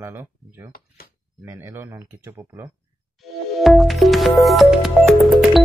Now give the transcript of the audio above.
Lalo, jo. Men-elo non kechopo pulo.